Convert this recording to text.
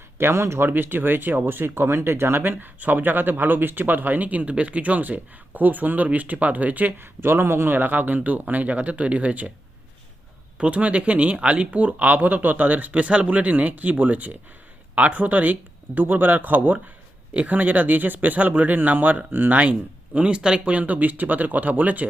কেমন ঝড় বৃষ্টি হয়েছে অবশ্যই কমেন্টে জানাবেন। সব জায়গাতে ভালো বৃষ্টিপাত হয়নি, কিন্তু বেশ কিছু অংশে খুব সুন্দর বৃষ্টিপাত হয়েছে। জলমগ্ন এলাকাও কিন্তু অনেক জায়গাতে তৈরি হয়েছে। প্রথমে দেখে নিই আলিপুর আবহাওয়া দপ্তর তাদের স্পেশাল বুলেটিনে কি বলেছে। 18 তারিখ দুপুরবেলার খবর, এখানে যেটা দিয়েছে special bulletin number 9, 19 তারিখ পর্যন্ত বৃষ্টিপাতের কথা বলেছে।